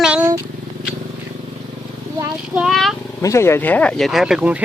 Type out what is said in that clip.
ยายแท้ ไม่ใช่ยายแท้ยายแท้ไปกรุงเท